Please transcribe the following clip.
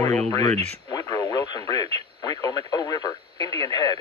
Memorial Bridge, Woodrow Wilson Bridge, Wicomico River, Indian Head.